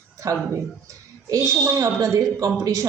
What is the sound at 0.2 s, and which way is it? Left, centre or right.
A woman's voice, right.